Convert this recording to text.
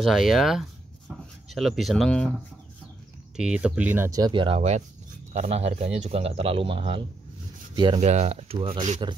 Saya lebih seneng ditebelin aja biar awet, karena harganya juga nggak terlalu mahal, biar nggak dua kali kerja.